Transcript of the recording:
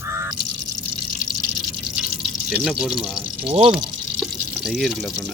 என்ன போதுமா? போதும். நெய் இருக்குல்ல அப்புறம்.